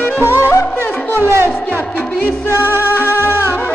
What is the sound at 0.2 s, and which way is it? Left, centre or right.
Music, right.